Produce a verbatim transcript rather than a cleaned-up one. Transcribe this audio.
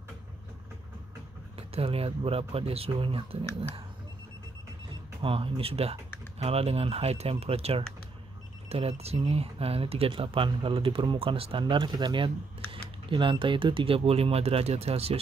Kita lihat berapa dia suhunya ternyata. Oh, ini sudah nyala dengan high temperature. Kita lihat di sini. Nah, ini tiga puluh delapan. Kalau di permukaan standar kita lihat di lantai itu tiga puluh lima derajat Celcius.